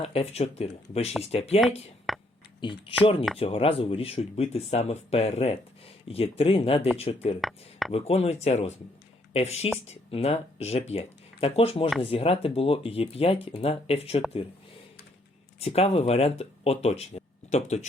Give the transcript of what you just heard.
F4, B6, A5. І чорні цього разу вирішують бити саме вперед. Е3 на D4. Виконується розмін. F6 на G5. Також можна зіграти було Е5 на F4. Цікавий варіант оточення. Тобто